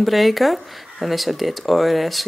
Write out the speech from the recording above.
Breken. Dan is het dit ORS.